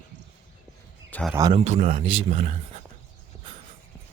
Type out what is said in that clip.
잘 아는 분은 아니지만은.